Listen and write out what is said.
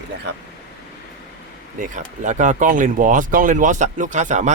นะครับ นี่ครับ แล้วก็กล้อง LaneWatch กล้อง LaneWatch ลูกค้าสามารถ